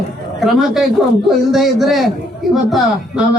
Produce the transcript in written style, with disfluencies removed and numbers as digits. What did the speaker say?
ಕ್ರಮ ಕೈಗೊಳ್ಳಬೇಕು. ಇಲ್ಲದೆ ಇದ್ರೆ ಇವತ್ತ ನಾವು.